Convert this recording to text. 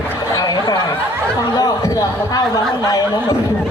อะไรค่ะ ข้างนอกเสือกมาเข้ามาข้างในนะมึง